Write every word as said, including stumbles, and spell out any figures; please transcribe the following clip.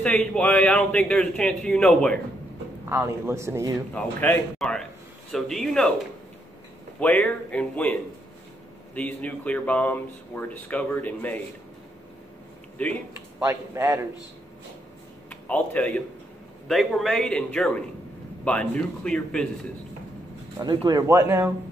Age, boy, I don't think there's a chance for you nowhere. I don't even listen to you. Okay. All right. So do you know where and when these nuclear bombs were discovered and made? Do you? Like it matters. I'll tell you. They were made in Germany by a nuclear physicist. A nuclear what now?